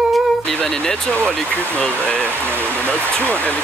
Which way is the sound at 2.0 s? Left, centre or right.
Left.